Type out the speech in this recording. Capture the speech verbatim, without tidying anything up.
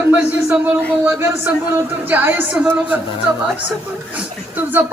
म्हशी सांभाळू का वगैरे सांभाळू, तुमची आई सांभाळू का तुमचा बाप सांभाळू, तुमचा.